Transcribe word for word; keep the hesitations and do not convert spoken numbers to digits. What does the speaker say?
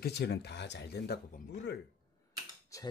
스케치는 다 잘 된다고 봅니다. 물을.